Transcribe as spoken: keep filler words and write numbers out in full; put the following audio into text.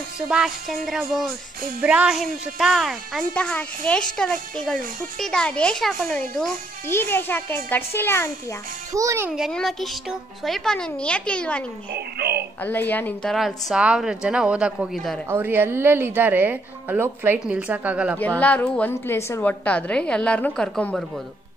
ಸುಭಾಷ್ ಚಂದ್ರ ಬೋಸ್, ಇಬ್ರಾಹಿಂ ಸುತಾರ್ ಅಂತಹ ಶ್ರೇಷ್ಠ ವ್ಯಕ್ತಿಗಳು ಹುಟ್ಟಿದ ದೇಶ ಕಣೋ ಇದು. ಈ ದೇಶಕ್ಕೆ ಗಡ್ಸಿಲ್ಲ ಅಂತೀಯ? ಥೂ, ನಿನ್ ಜನ್ಮಕ್ಕಿಷ್ಟು ಸ್ವಲ್ಪ ನಿನ್ ನಿಯತಿಲ್ವಾ ನಿಂಗೆ? ಅಲ್ಲಯ್ಯ, ನಿನ್ ತರ ಅಲ್ಲಿ ಸಾವಿರ ಜನ ಓದಕ್ ಹೋಗಿದ್ದಾರೆ. ಅವ್ರು ಎಲ್ಲೆಲ್ಲಿ ಇದ್ದಾರೆ ಅಲ್ಲೋಗ್ ಫ್ಲೈಟ್ ನಿಲ್ಸಕ್ಕಾಗಲ್ಲ. ಎಲ್ಲಾರು ಒಂದ್ ಪ್ಲೇಸಲ್ಲಿ ಒಟ್ಟಾದ್ರೆ ಎಲ್ಲಾರನು ಕರ್ಕೊಂಡ್ ಬರ್ಬೋದು.